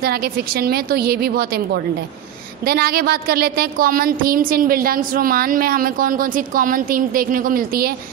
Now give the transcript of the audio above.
तरह के फिक्शन में, तो ये भी बहुत इंपॉर्टेंट है। Then आगे बात कर लेते हैं common themes in Bildungsroman में हमें कौन कौन सी कॉमन थीम देखने को मिलती है।